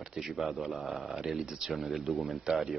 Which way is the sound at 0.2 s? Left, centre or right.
Centre.